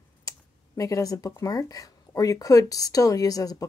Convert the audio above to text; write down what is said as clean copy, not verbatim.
Make it as a bookmark, or you could still use it as a bookmark.